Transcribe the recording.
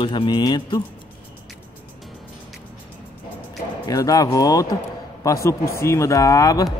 Alojamento. Ela dá a volta, passou por cima da aba.